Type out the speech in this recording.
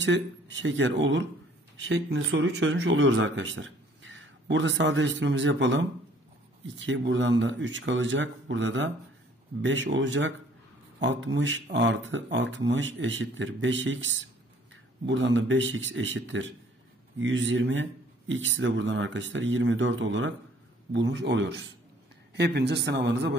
Şeker olur şeklinde soruyu çözmüş oluyoruz arkadaşlar. Burada sadeleştirmemizi yapalım. 2, buradan da 3 kalacak. Burada da 5 olacak. 60 artı 60 eşittir 5x. Buradan da 5x eşittir 120. X'i de buradan arkadaşlar 24 olarak bulmuş oluyoruz. Hepinize sınavlarınıza